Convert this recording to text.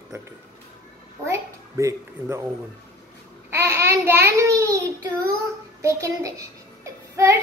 The cake. What? Bake in the oven. And then we need to bake in the first.